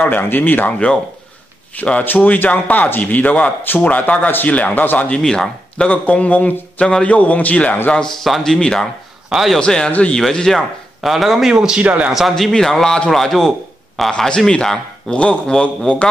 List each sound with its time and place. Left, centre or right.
0.0 s speech: left
1.8 s speech: left
5.1 s speech: centre
5.9 s speech: left
7.9 s a man's voice: centre
9.3 s a man's voice: centre
9.6 s a man's voice: centre
11.8 s a man's voice: right
12.1 s a man's voice: centre